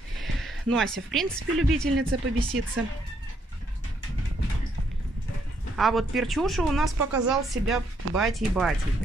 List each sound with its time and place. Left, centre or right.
0.2 s speech: centre
2.0 s speech: right
5.8 s a woman's voice: centre